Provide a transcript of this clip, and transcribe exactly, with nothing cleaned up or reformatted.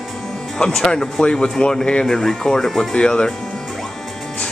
I'm trying to play with one hand and record it with the other.